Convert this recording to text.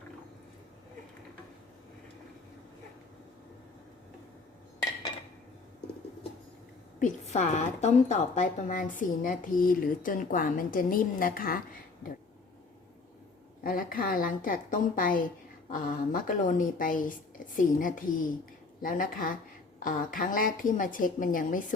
ปิดฝาต้มต่อไปประมาณ 4 นาทีหรือจนกว่ามันจะนิ่มนะคะเดี๋ยว เอาละค่ะหลังจากต้มไป มักกะโรนีไป 4 นาทีแล้วนะคะ ครั้งแรกที่มาเช็คมันยังไม่สุก